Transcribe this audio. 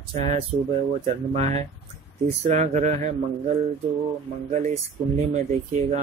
अच्छा है, शुभ है, वो चंद्रमा है। तीसरा ग्रह है मंगल। जो मंगल इस कुंडली में देखिएगा।